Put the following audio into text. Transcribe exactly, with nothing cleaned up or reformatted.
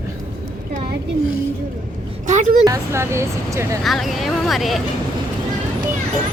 తాటి ముంజులు. తాటి. అసలు వేసి ఇచ్చాడు. అలాగేమో మరి.